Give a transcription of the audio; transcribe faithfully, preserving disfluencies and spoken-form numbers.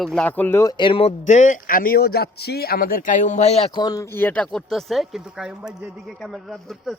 না করলেও এর মধ্যে আমিও যাচ্ছি। আমাদের কায়ুম ভাই এখন ইয়েটা করতেছে, কিন্তু কায়ুম ভাই যেদিকে ক্যামেরাটা ধরতেছে।